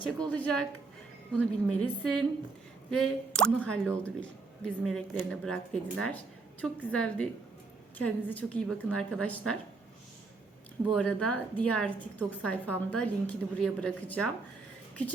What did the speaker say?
Gerçek olacak. Bunu bilmelisin ve bunu halloldu bil. Biz meleklerine bırak dediler. Çok güzeldi. Kendinize çok iyi bakın arkadaşlar. Bu arada diğer TikTok sayfamda linkini buraya bırakacağım. Küçük